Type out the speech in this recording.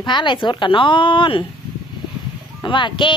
พาไลฟ์สดก็นอน ว่าเก่